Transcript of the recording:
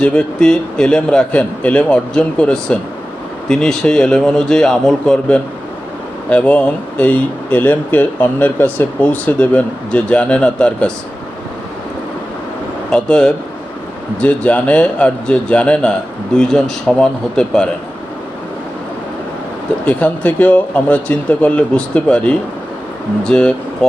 যে ব্যক্তি এলেম রাখেন, এলেম অর্জন করেছেন, তিনি সেই এলেম অনুযায়ী আমল করবেন এবং এই এলেমকে অন্যের কাছে পৌঁছে দেবেন যে জানে না তার কাছে। অতএব যে জানে আর যে জানে না দুইজন সমান হতে পারে না। তো এখান থেকেও আমরা চিন্তা করলে বুঝতে পারি যে।